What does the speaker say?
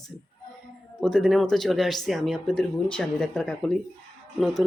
প্রতিদিনের মতো চলে আসছি আমি আপনাদের বোন শান্তি ডাক্তার কাকলি নতুন।